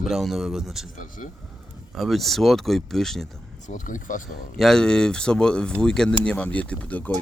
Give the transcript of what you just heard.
Brało nowego znaczenia. Starszy? Ma być słodko i pysznie tam. Słodko i kwaśno. Ja w weekendy nie mam diety pudełkowej.